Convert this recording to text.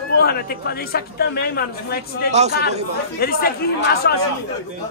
Porra, nós tem que fazer isso aqui também, mano. Os moleques se dedicaram. Eles têm que rimar sozinhos.